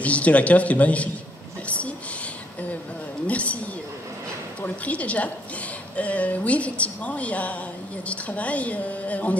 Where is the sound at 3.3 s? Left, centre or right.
Centre.